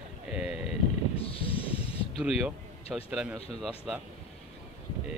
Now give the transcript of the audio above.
Duruyor. Çalıştıramıyorsunuz asla.